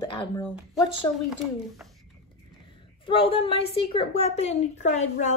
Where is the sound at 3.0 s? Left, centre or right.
Centre.